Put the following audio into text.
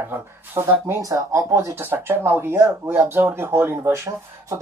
So that means opposite structure. Now here we observe the hole inversion. So